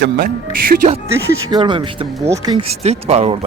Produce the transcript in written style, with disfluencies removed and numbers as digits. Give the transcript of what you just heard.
Ben. Şu caddeyi hiç görmemiştim. Walking Street var orada.